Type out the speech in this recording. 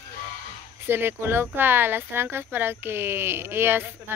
Se le coloca las trancas para que ellas